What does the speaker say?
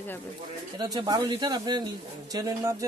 যাবে। এটা হচ্ছে 12 লিটার, আপনি জেনুইন মাপ।